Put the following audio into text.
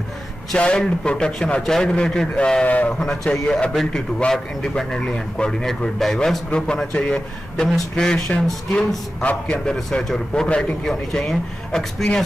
Child protection और child related होना चाहिए। Ability to work independently and coordinate with diverse group होना चाहिए। डेमोन्स्ट्रेशन स्किल्स आपके अंदर रिसर्च और रिपोर्ट राइटिंग की होनी चाहिए। एक्सपीरियंस।